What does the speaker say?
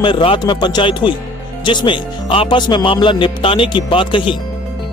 में रात में पंचायत हुई, जिसमें आपस में मामला निपटाने की बात कही।